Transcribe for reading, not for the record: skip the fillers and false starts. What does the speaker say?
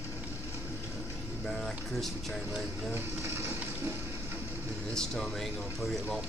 You better like a crispy train, ladies and gentlemen. And this storm ain't gonna put it, won't.